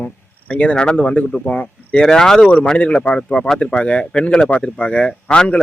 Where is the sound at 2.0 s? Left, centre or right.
Centre.